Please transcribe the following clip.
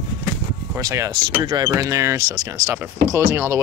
Of course, I got a screwdriver in there, so it's gonna stop it from closing all the way.